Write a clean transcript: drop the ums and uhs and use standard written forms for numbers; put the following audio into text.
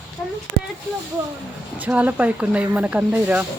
చాలా పైకి ఉన్నాయి, మనకు అందయిరా.